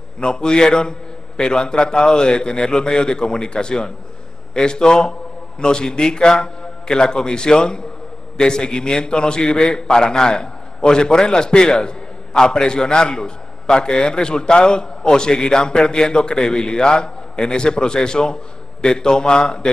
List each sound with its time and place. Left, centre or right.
0.2 s a man's voice: left